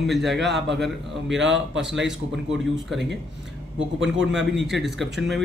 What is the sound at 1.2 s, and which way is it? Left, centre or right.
Speech, right.